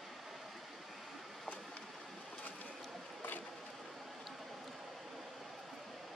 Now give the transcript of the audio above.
(no speech)